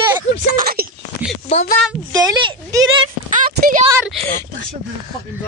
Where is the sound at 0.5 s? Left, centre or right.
Right.